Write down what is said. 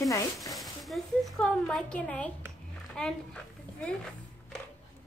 And Ike. This is called Mike and Ike, and this.